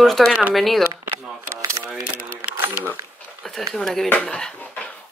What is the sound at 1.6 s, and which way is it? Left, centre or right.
Camera, right.